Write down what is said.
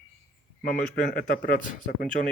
Mamy już pewien etap prac zakończony.